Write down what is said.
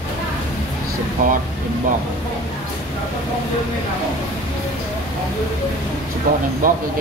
Support inbox support inbox.